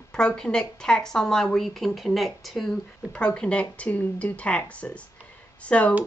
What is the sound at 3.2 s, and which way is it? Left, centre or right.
Speech, centre.